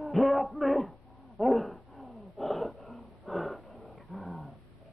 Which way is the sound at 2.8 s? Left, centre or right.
Left.